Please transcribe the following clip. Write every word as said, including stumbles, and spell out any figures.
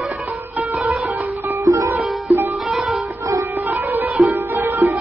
(no speech)